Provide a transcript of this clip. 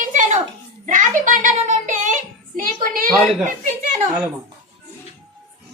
తెప్పించెను. రాతి బండను నుండి నీకు నీళ్లు తెప్పించెను. చాలమ్మా.